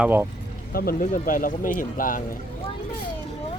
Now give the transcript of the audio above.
ครับผม ถ้ามันลึกเกินไปเราก็ไม่เห็นปลาไง